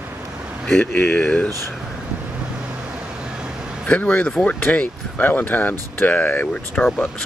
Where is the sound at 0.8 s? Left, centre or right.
Left.